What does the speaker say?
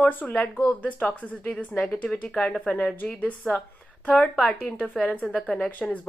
Wants to let go of this toxicity, this negativity kind of energy, this third party interference in the connection is.